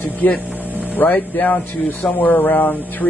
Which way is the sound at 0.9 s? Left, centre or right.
Left.